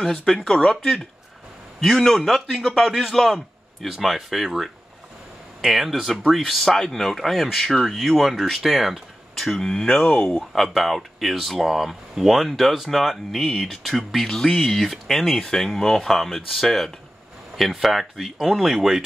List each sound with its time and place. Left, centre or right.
0.1 s speech: centre
1.8 s a man's voice: centre
9.8 s speech: centre
10.7 s speech: centre